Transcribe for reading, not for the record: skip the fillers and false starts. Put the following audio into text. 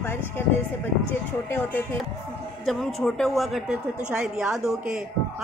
बारिश के अंदर जैसे बच्चे छोटे होते थे, जब हम छोटे हुआ करते थे तो शायद याद हो कि।